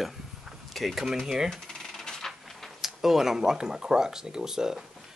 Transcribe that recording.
Okay, come in here. Oh, and I'm rocking my Crocs, nigga. What's up?